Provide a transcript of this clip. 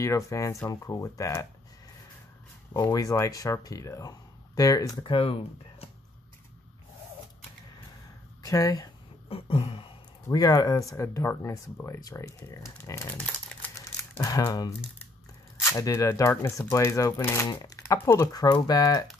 Sharpedo fan, so I'm cool with that. Always like Sharpedo. There is the code. Okay. We got us a Darkness Ablaze right here. And I did a Darkness Ablaze opening. I pulled a Crobat.